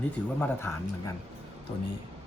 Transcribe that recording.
นี่ถือว่ามาตรฐานเหมือนกันตัวนี้